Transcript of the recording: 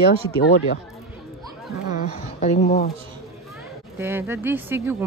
ཡག་ཞིག་དེ་འོ་རེད། ཀ་རིང་མོ། དེ་ད་འདི་སྲད་རྒྱུད་དགོན།